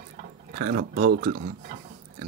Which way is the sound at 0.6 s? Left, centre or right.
Right.